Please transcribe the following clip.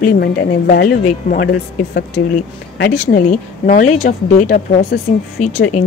Implement and evaluate models effectively. Additionally, knowledge of data processing, feature